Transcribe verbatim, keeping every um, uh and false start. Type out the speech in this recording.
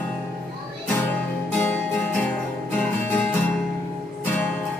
(no speech)